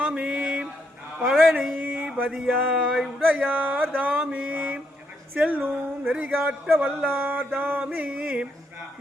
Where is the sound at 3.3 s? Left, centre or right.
Right.